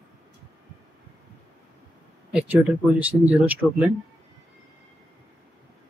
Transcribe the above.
Actuator position 0 stroke length.